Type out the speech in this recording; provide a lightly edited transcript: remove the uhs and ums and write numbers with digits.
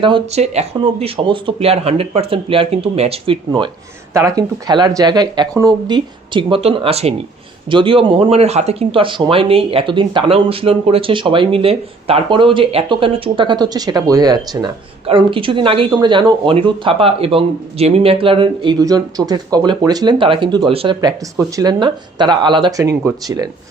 হচ্ছে এখনও অবধি সমস্ত প্লেয়ার 100% প্লেয়ার কিন্তু ম্যাচ ফিট নয়, তারা কিন্তু খেলার জায়গায় এখনও অবধি ঠিক মতন আসেনি। যদিও মোহনবাগানের হাতে কিন্তু আর সময় নেই, এতদিন টানা অনুশীলন করেছে সবাই মিলে, তারপরেও যে এত কেন চোট আঘাত হচ্ছে সেটা বোঝা যাচ্ছে না। কারণ কিছুদিন আগেই তোমরা জানো অনিরুদ্ধ থাপা এবং জেমি ম্যাকলারেন এই দুজন চোটের কবলে পড়েছিলেন, তারা কিন্তু দলের সাথে প্র্যাকটিস করছিলেন না, তারা আলাদা ট্রেনিং করছিলেন।